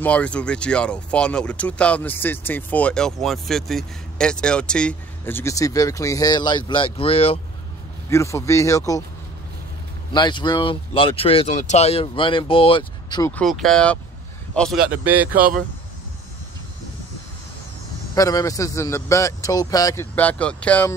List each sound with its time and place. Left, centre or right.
0.0 s speech: centre; by 7.3 s left
8.1 s a man's voice: centre
10.1 s speech: centre
13.3 s speech: centre
15.3 s speech: right
18.1 s a man's voice: centre